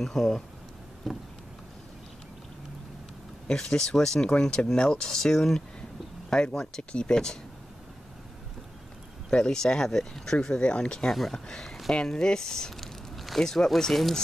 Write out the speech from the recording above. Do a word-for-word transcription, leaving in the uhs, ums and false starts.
Hole. If this wasn't going to melt soon, I'd want to keep it. But at least I have it, proof of it on camera. And this is what was